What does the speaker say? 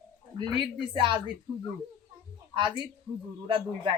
Lead দিছে আজিত হুজুর, আজিত হুজুর, ওরা দুই ভাই।